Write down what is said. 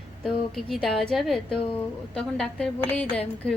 তো ওকে কি দেওয়া যাবে? তো তখন ডাক্তার বলেই দেয় মুখের।